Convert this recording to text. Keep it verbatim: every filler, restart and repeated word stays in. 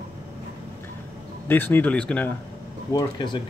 This needle is gonna work as a